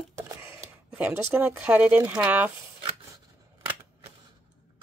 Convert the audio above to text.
Okay, I'm just going to cut it in half.